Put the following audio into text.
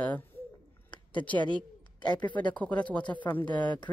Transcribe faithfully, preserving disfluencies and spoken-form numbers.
The jelly. I prefer the coconut water from the